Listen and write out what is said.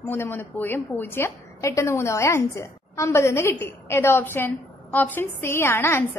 3 3 0 0 8 3 5 50 എന്ന് കിട്ടി. ഏതാ option? Option C ആണ് ആൻസർ.